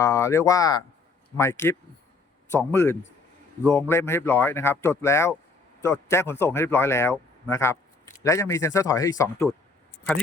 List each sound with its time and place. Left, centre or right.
0.0 s speech: centre